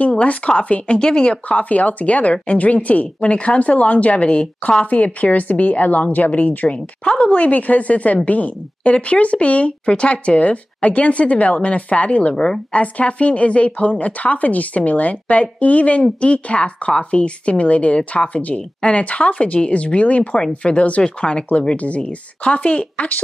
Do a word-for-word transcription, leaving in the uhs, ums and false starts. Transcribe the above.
Less coffee and giving up coffee altogether and drink tea. When it comes to longevity, coffee appears to be a longevity drink, probably because it's a bean. It appears to be protective against the development of fatty liver, as caffeine is a potent autophagy stimulant, but even decaf coffee stimulated autophagy. And autophagy is really important for those with chronic liver disease. Coffee actually